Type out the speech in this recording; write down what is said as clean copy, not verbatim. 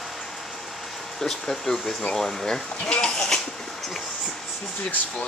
There's Pepto-Bismol in there. Just explode.